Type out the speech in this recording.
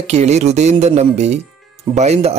ಕೇಳಿ ಹೃದಯದಿಂದ ನಂಬಿ ಬಾಯಿಂದ.